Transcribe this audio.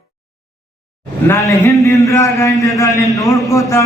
ನಾನು ಹಿಂದೆ ಇಂದಿರಾ ಗಾಂಧಿ ಅದಾಳ, ನೀನ್ ನೋಡ್ಕೋತಾಳ.